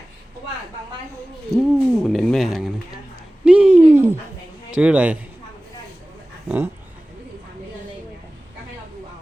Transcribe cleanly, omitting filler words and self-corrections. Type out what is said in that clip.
เพราะว่าบางบ้านเขาไม่มี อู้เน้นแม่อย่างนั้นนะ นี่ ชื่ออะไร ฮะ อาจจะไม่ถึง3 เดือนอะไรอย่างเงี้ยก็ให้เราดูเอา